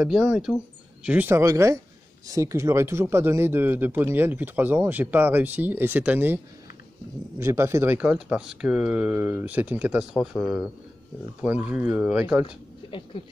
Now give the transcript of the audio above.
Bien et tout. J'ai juste un regret, c'est que je leur ai toujours pas donné de pot de miel depuis 3 ans. J'ai pas réussi et cette année, j'ai pas fait de récolte parce que c'est une catastrophe point de vue récolte. Est-ce que